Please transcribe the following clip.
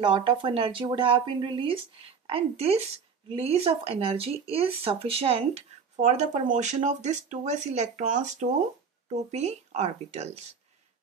Lot of energy would have been released, and this release of energy is sufficient for the promotion of this 2s electrons to 2p orbitals.